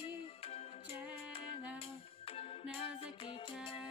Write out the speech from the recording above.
Channel, Nazaki Channel.